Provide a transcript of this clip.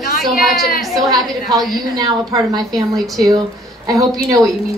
So much, and I'm so happy to call you now a part of my family too. I hope you know what you mean.